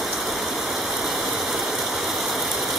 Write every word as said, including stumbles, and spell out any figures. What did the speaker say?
(no speech)